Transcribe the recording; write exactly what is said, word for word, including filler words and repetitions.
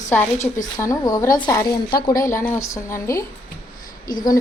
శారీ చూపిస్తాను. ఓవరాల్ శారీ అంతా కూడా ఇలానే వస్తుందండి. ఇదిగోండి.